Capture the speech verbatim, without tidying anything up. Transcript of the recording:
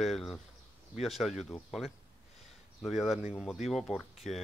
El, voy a hacer YouTube, ¿vale? No voy a dar ningún motivo porque.